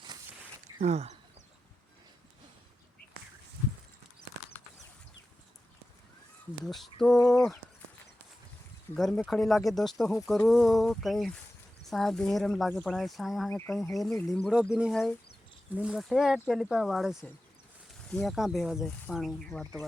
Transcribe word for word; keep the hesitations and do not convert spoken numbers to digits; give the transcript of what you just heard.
હા દોસ્તો, ગરમી ખડી લાગે દોસ્તો, હું કરું? કંઈ સાયા બેહરમ લાગે, પણ આ સાયા હાયા કંઈ હે નહીં, લીમડો બી નહીં હે. લીમડો ઠેઠ પેલી પાસે વાળે છે, ત્યાં કાં બેવા જાય પાણી વાળતો.